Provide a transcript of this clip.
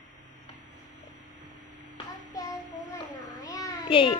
Có chơi của mình nói. Gì?